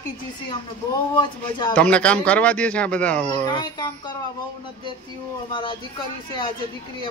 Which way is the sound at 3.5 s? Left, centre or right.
Centre.